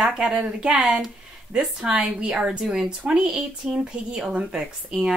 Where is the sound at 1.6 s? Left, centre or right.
Centre.